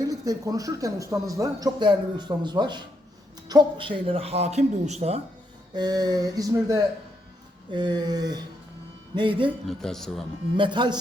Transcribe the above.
Birlikte konuşurken ustamızla, çok değerli bir ustamız var. Çok şeylere hakim bir usta. İzmir'de neydi? Metal sıvama. Metal.